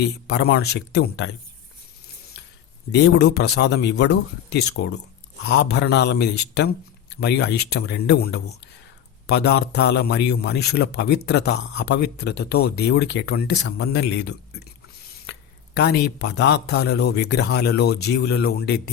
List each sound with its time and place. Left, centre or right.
0.0 s a man's voice: left
2.9 s a man's voice: left